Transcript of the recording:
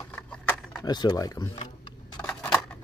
I still like them.